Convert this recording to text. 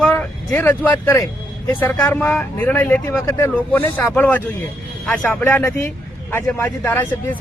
જે રજૂઆત કરે એ સરકારમાં નિર્ણય લેતી વખતે લોકોને સાંભળવા જોઈએ. આ સાંભળ્યા નથી. આજે માજી ધારાસભ્ય.